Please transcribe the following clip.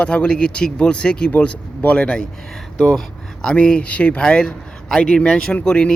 কথাগুলি কি ঠিক বলছে কি বলে নাই। তো আমি সেই ভাইয়ের আইডির মেনশন করিনি।